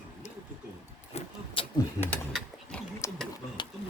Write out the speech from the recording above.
และอุปกรณ์ทั้งภาครัฐและเอกชนวิทยุตำรวจบ้านตำรวจ